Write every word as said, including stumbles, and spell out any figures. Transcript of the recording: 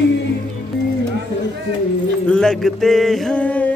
लगते हैं।